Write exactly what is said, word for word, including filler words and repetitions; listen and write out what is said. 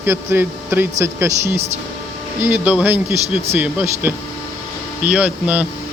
тридцять К шість і довгенькі шліци, бачите, п'ять на.